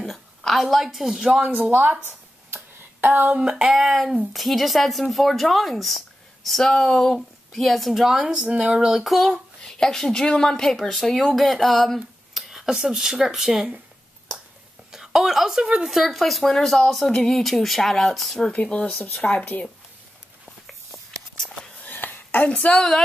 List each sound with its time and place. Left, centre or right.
0.0 s a woman's voice: centre
1.4 s speech: right
2.0 s a sound: right
3.3 s a woman's voice: centre
8.3 s a woman's voice: centre
9.6 s speech: centre
14.9 s a woman's voice: centre
18.5 s speech: left
21.8 s a sound: left
22.5 s speech: left
22.8 s speech: centre